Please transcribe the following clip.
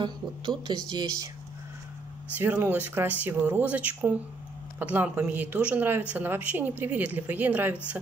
Вот тут и здесь. Свернулась в красивую розочку. Под лампами ей тоже нравится. Она вообще не привередлива. Ей нравится.